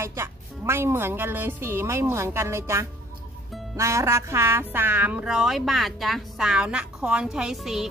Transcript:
จะไม่เหมือนกันเลยสีไม่เหมือนกันเลยจ้ะ ในราคา300 บาทจ้ะสาวนครชัยศรี